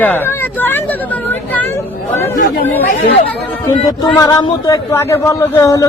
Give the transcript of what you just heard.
কিন্তু তোমার আম্মু তো একটু আগে বললো যে হলো।